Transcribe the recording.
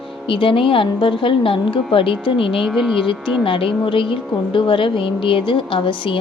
இதனை அன்பர்கள் நன்கு படித்து நினைவில் இருத்தி நடைமுறையில் கொண்டு வர வேண்டியது அவசியம்.